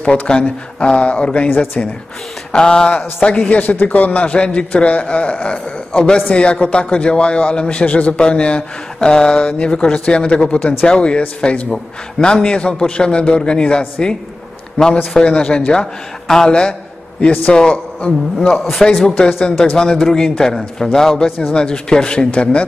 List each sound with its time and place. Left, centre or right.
0.0 s a man's voice: left
1.5 s speech: left
2.5 s a man's voice: centre
14.8 s a man's voice: left
17.2 s a man's voice: left
18.8 s a man's voice: centre; by 22.6 s left